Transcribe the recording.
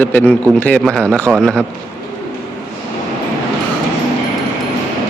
จะเป็นกรุงเทพมหานครนะครับ